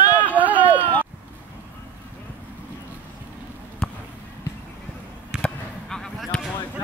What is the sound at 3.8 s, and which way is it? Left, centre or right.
Basketball bounce, centre.